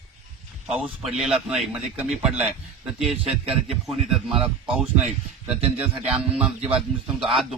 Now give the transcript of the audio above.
पाऊस पडलेलाच नाही, म्हणजे कमी पडलाय, तर ते शेतकऱ्याचे फोन येतात, मला पाऊस नाही. तर त्यांच्यासाठी आनंदाची बातमी सांगतो. आज.